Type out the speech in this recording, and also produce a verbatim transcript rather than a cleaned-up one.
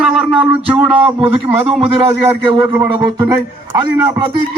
వర్ణాల నుంచి కూడా ముదికి మధు ముదిరాజు గారికి ఓట్లు పడబోతున్నాయి. అది నా ప్రతిజ్ఞ.